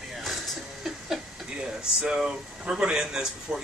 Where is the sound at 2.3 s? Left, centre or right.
Centre.